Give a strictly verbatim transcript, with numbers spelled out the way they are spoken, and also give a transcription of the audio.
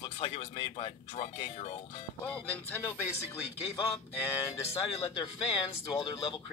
Looks like it was made by a drunk eight-year-old. Well, Nintendo basically gave up and decided to let their fans do all their level.